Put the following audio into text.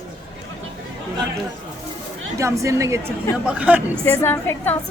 Gamze'nin ne getirdiğine bakar mısın? Dezenfektan.